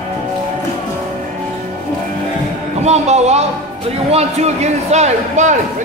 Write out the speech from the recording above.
Come on, Bow Wow. So you 1, 2, get inside. Your body.